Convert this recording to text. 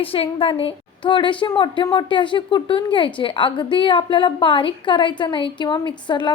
शेंगदाणे थोडेसे मोठे मोठे असे कुटून घ्यायचे. अगदी आपल्याला बारीक करायचं नाही किंवा मिक्सरला.